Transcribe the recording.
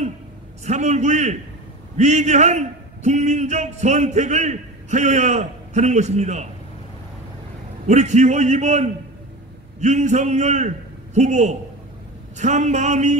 3월 9일 위대한 국민적 선택을 하여야 하는 것입니다. 우리 기호 2번 윤석열 후보, 참 마음이